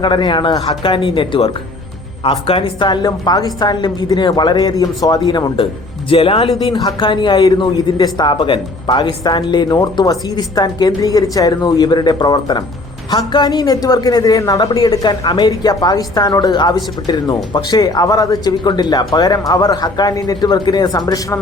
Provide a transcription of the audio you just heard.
സംഘടനയാണ് Haqqani network. അഫ്ഗാനിസ്ഥാനിലും പാകിസ്ഥാനിലും ഇതിന് വളരെയധികം സ്വാധീനമുണ്ട്. ജലാലുദ്ദീൻ ഹക്കാനിയായിരുന്നു ഇതിന്റെ സ്ഥാപകൻ. പാകിസ്ഥാനിലെ നോർത്ത് വസീരിസ്ഥാൻ കേന്ദ്രീകരിച്ചായിരുന്നു ഇവരുടെ പ്രവർത്തനം. ഹക്കാനി നെറ്റ്വർക്കിനെതിരെ നടപടിയെടുക്കാൻ അമേരിക്ക പാകിസ്ഥാനോട് ആവശ്യപ്പെട്ടിരുന്നു. പക്ഷേ അവർ അത് ചെവിക്കൊണ്ടില്ല. പകരം അവർ ഹക്കാനി നെറ്റ്വർക്കിന് സംരക്ഷണം